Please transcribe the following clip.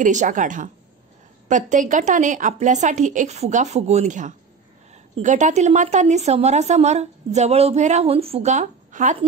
रेषा काढा. प्रत्येक गटाने आपल्यासाठी एक फुगा फुगवून घ्या. गटातील मातांनी समोरासमोर जवळ उभे राहून फुगा हात.